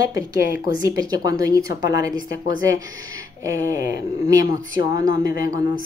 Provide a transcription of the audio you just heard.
Perché è così, perché quando inizio a parlare di queste cose mi emoziono, mi vengono un